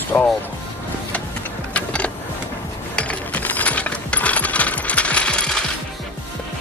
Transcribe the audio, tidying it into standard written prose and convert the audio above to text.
Installed.